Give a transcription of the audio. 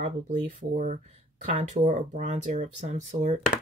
Probably for contour or bronzer of some sort.